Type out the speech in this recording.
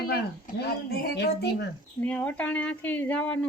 ને અટાણે આખી જવાનું.